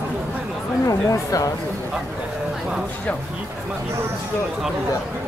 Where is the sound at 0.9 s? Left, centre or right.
Left.